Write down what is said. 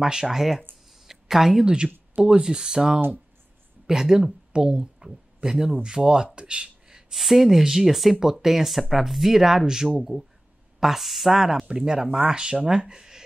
Marcha ré, caindo de posição, perdendo ponto, perdendo votos, sem energia, sem potência para virar o jogo, passar a primeira marcha, né?